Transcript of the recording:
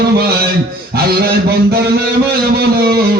ফরমায়, আল্লাহ বন্দার নামায়ে আমলো।